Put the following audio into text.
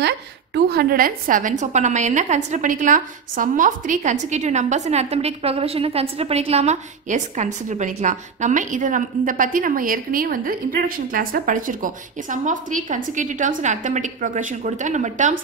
207. So அப்போ நம்ம என்ன கன்சிடர் பண்ணிக்கலாம்? Sum of three consecutive numbers in arithmetic progression consider பண்ணிக்கலாமா? எஸ், கன்சிடர் பண்ணிக்கலாம். நம்ம இதை இந்த பற்றி நம்ம ஏற்கனவே வந்து இன்ட்ரடக்ஷன் கிளாஸில் படிச்சிருக்கோம். Sum of three consecutive terms in arithmetic progression கொடுத்தா நம்ம டேர்ம்ஸ்.